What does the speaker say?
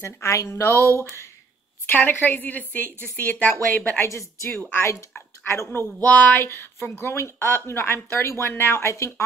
And I know it's kind of crazy to see it that way, but I just do. I don't know why. From growing up, you know, I'm 31 now. I think